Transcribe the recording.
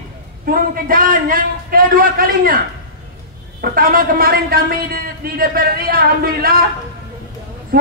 Turun ke jalan yang kedua kalinya. Pertama kemarin kami di DPR RI, alhamdulillah.